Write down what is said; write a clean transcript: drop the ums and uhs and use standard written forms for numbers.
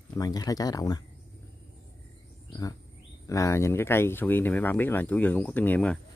Bạn thấy trái đậu nè. Đó. Là nhìn cái cây sầu riêng thì mấy bạn biết là chủ vườn cũng có kinh nghiệm rồi.